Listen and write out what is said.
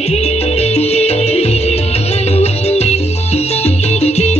Rino lan wengi moto iki.